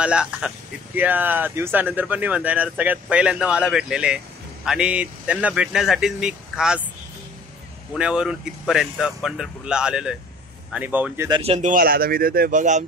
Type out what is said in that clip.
मला इतक्या दिवसानंतर पण नाही म्हणता येणार, सगळ्यात पहिल्यांदा मला भेटलेले आणि त्यांना भेटण्यासाठीच मी खास पुण्यावरून इथपर्यंत पंढरपूरला आलेलो आहे. आणि भाऊंचे दर्शन तुम्हाला आता मी देतोय. बघा.